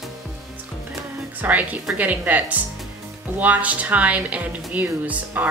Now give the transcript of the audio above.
Let's go back. Sorry, I keep forgetting that watch time and views are